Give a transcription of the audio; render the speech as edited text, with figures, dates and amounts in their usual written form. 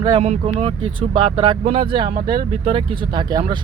আমরা এমন কোনো কিছু বাদ রাখবো না যে আমাদের ভিতরে কিছু থাকে। আমরা।